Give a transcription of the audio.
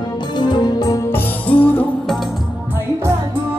Bagurumba, hai.